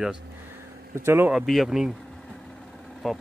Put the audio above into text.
तो चलो अभी अपनी।